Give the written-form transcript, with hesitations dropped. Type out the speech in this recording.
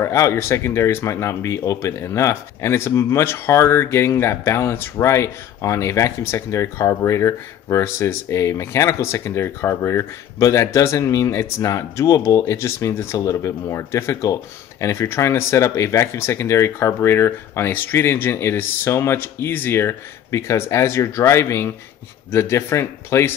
Out, your secondaries might not be open enough. And it's much harder getting that balance right on a vacuum secondary carburetor versus a mechanical secondary carburetor, but that doesn't mean it's not doable. It just means it's a little bit more difficult. And if you're trying to set up a vacuum secondary carburetor on a street engine, it is so much easier because as you're driving, the different places